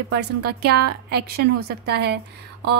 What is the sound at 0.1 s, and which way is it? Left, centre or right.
A woman's voice, right.